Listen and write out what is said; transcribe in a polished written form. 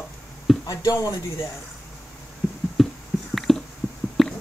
I don't want to do that.